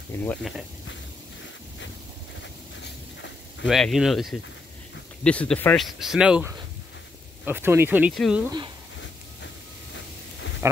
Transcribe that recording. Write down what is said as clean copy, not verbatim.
And whatnot. But as you know, this is the first snow of 2022. I